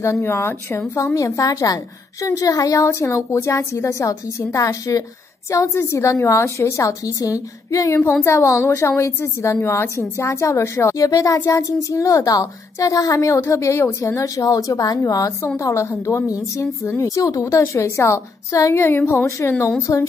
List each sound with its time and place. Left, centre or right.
0.0 s a woman's voice: left
2.9 s a woman's voice: left
5.8 s a woman's voice: left
11.0 s a woman's voice: left
11.4 s a woman's voice: left
15.4 s a woman's voice: left
16.1 s a woman's voice: left
18.8 s a woman's voice: left
19.9 s speech: left